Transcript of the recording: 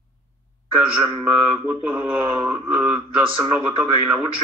Kažem, gotovo da sam mnogo toga i naučio.